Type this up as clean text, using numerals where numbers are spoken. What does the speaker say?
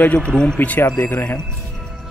जो रूम पीछे आप देख रहे हैं।